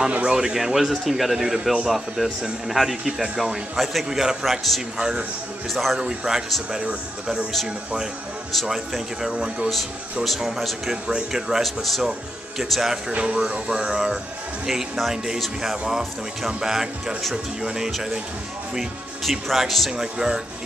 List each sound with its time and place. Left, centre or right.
0.2 s a man's voice: centre
5.7 s speech: centre
5.9 s a man's voice: centre
7.6 s a man's voice: centre
9.3 s speech: right
10.2 s a man's voice: centre
11.6 s speech: centre
13.1 s a man's voice: right; by 19.9 s centre
19.9 s a man's voice: centre